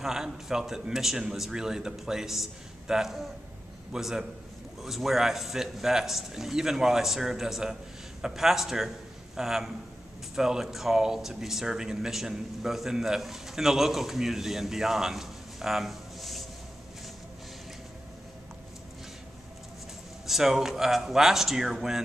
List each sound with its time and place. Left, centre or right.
0.0 s speech: centre
20.2 s speech: centre